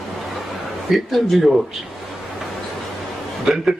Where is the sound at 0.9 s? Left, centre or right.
Centre.